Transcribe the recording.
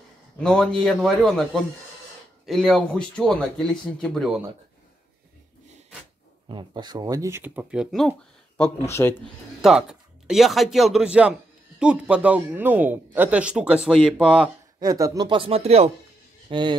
Но он не январенок, он или августенок, или сентябренок. Вот, пошел водички попьет. Ну, покушает. Так, я хотел, друзья, тут подал, ну, этой штукой своей по этот, ну, посмотрел.